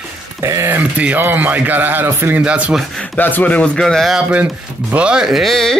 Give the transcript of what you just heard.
Empty. Oh my god, I had a feeling that's what it was gonna happen. But hey,